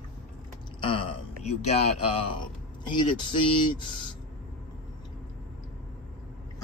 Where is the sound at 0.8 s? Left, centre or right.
Centre.